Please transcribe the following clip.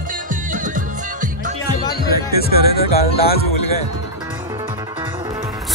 Practice कर रहे थे, डांस भूल गए।